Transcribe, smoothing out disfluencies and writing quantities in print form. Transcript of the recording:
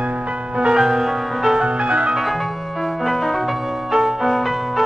(no speech)